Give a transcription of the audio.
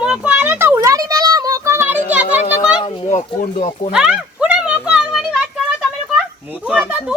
મોકો આલે તો ઉલાડી મેલો, મોકો વાળી ગયા છે એટલે કોઈ. મોકો ને ડોકો. હા, કોને મોકો આલવાની વાત કરો તમે લોકો? હું તો.